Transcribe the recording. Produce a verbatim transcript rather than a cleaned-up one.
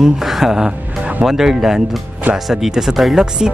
Uh, Wonderland Plaza dito sa Tarlac City.